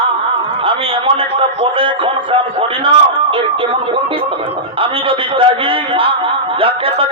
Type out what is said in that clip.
আমি এমন একটা পদে এখন কাম করি না। এর কেমন বলবি তবে? আমি যদি চাহি যাকে তাকে।